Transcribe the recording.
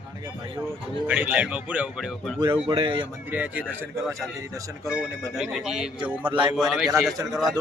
કારણ કે ભાઈઓ જુઓ, ઘડીક લાઈનમાં ઊભું રહેવું પડે પણ. ઊભું રહેવું પડે. અહીંયા મંદિરે છે દર્શન કરવા, શાંતિથી દર્શન કરો અને બધાને જે ઉંમર લાયક હોય એને પહેલા દર્શન કરવા દો.